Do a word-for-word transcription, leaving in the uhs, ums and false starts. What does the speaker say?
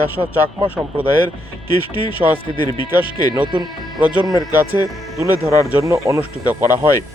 আসা চাকমা সম্প্রদায়ের কৃষ্টি সংস্কৃতির বিকাশকে নতুন প্রজন্মের কাছে তুলে ধরার জন্য অনুষ্ঠিত করা হয়।